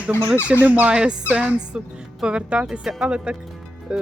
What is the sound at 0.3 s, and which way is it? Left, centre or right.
Speech, left.